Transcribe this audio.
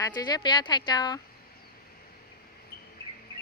啊，姐姐不要太高哦。